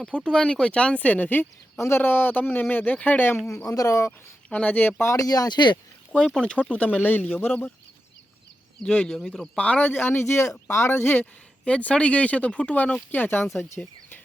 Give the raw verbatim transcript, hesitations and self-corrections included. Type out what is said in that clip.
ફૂટવાની કોઈ ચાન્સે નથી. અંદર તમને મેં દેખાડ્યા એમ અંદર આના જે પાળિયા છે, કોઈ પણ છોટું તમે લઈ લ્યો, બરાબર? જોઈ લ્યો મિત્રો, પાળ જ આની જે પાળ છે એ જ સડી ગઈ છે, તો ફૂટવાનો ક્યાં ચાન્સ જ છે.